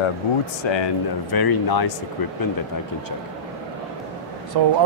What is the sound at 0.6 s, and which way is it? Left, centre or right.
Speech, left.